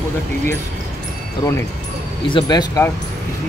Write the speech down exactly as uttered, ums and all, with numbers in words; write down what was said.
The T V S Ronin is the best car.